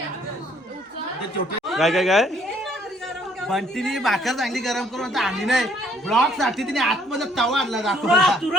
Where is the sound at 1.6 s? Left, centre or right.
Centre.